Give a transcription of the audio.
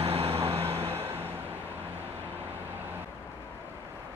(no speech)